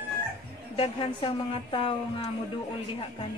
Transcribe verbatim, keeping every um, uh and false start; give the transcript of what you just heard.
Daghan sang mga tawo nga moduol diha.